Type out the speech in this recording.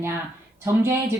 정죄의.